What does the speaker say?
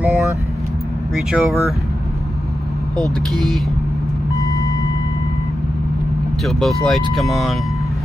More, reach over, hold the key till both lights come on.